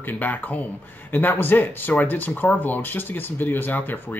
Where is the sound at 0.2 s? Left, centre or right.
Left.